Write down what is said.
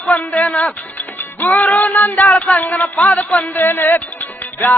ಕೊಂದೇನ, ಗುರು ನಂದಾಳ ಸಂಗನ ಪಾದ ಕೊಂದೇನೆ.